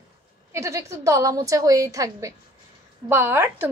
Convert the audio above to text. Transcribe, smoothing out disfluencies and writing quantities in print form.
এটা তো একটু দলামোচা হয়েই থাকবে, বাট তুমি।